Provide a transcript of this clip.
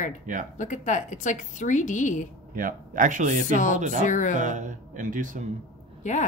Yeah. Look at that. It's like 3D. Yeah. Actually, if you hold it up and do some... Yeah.